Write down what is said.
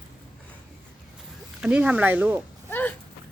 อันนี้ทำอะไรลูก